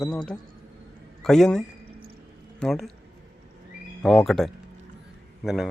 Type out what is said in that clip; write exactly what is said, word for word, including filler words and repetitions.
നോട്ടെ, കയ്യൊന്ന് നോട്ടെ, നോക്കട്ടെ. ഇതന്നെ.